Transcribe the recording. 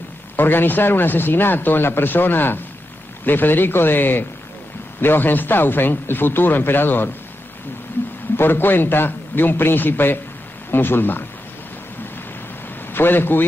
Organizar un asesinato en la persona de Federico de Hohenstaufen, el futuro emperador, por cuenta de un príncipe musulmán. Fue descubierto.